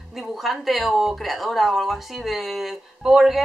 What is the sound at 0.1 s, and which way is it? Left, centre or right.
Speech, centre.